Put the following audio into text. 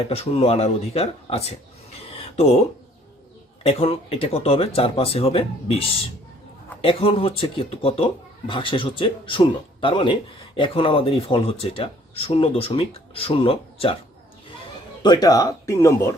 একটা শূন্য আনার অধিকার আছে। তো এখন এটা কত হবে? 4 5 হবে 20। এখন হচ্ছে কি কত? ভাগশেষ হচ্ছে 0। তার মানে এখন আমাদের এই ফল হচ্ছে এটা 0.04। তো এটা 3 নম্বর।